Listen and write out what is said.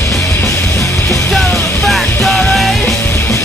Kicked out of the factory.